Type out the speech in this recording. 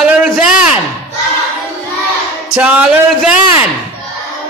Taller than. Taller than.